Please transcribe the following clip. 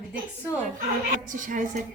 দেখছো? খাচ্ছি 4:30।